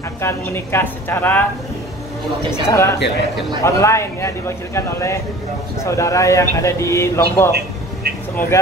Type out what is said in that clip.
Akan menikah secara online ya, diwakilkan oleh saudara yang ada di Lombok. Semoga.